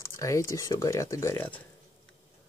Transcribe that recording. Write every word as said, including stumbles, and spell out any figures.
А эти все горят и горят.